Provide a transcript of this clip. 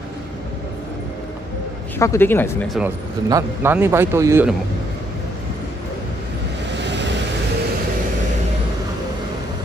比較できないですね。その何倍というよりも。